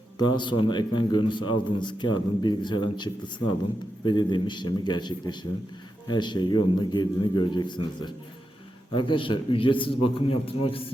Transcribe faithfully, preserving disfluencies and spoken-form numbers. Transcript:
Daha sonra ekran görüntüsü aldığınız kağıdın bilgisayardan çıktısını alın ve dediğim işlemi gerçekleştirin. Her şey yoluna girdiğini göreceksinizdir. Arkadaşlar, ücretsiz bakım yaptırmak